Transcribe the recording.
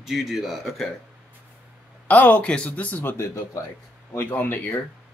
Do that. Okay. Oh, okay, so this is what they look like. Like on the ear.